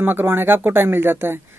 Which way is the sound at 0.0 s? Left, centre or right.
Right.